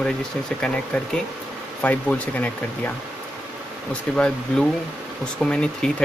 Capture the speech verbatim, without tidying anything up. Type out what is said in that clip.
Resistance से connect करके five volt से कनेक्ट कर दिया। उसके बाद ब्लू, उसको मैंने थ्री।